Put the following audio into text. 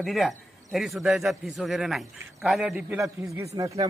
दिल्या तरीसुद्धा याच्यात फीस वगैरे नाही. काल या डीपीला फीस गीस नसल्या.